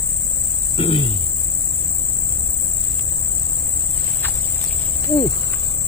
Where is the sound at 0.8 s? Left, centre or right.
Left.